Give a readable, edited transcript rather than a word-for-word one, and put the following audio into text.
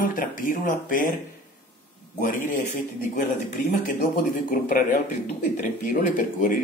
Un'altra pillola per guarire gli effetti di quella di prima, che dopo devi comprare altre due o tre pillole per guarire.